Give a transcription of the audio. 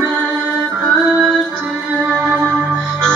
Me për ty.